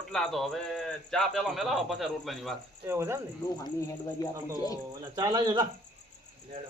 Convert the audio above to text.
રોટલા તો હવે ચા પેલો મેલાવો, પછી રોટલાની વાત. એવું છે ને? ડોહાની હેડવાજી આપી તો ઓલા ચા લાવી લા.